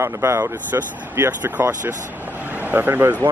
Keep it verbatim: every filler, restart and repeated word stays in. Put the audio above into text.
Out and about, it's just be extra cautious. Uh, if anybody's wondering.